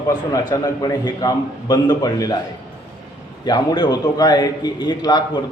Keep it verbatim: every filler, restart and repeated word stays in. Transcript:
पासून अचानकपणे हे काम बंद पडलेलं आहे. त्यामुळे होतो काय आहे की एक लाख.